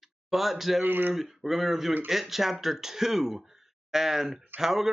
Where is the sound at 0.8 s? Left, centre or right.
Right.